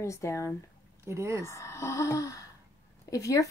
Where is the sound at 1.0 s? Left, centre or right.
Right.